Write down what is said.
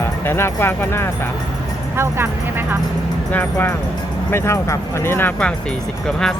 แต่หน้ากว้างก็หน้า3 เท่ากันใช่ไหมคะ หน้ากว้างไม่เท่าครับ อันนี้หน้ากว้าง 40 เกือบ